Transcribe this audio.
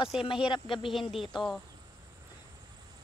Kasi mahirap gabihin dito.